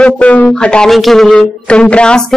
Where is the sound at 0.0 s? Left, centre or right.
Left.